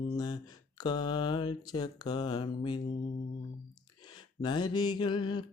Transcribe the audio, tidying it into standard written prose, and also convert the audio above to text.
കാഴ്ച കാൺമിൻ. നരികൾ.